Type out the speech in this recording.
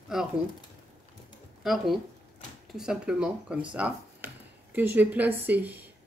Un rond, tout simplement comme ça, que je vais placer.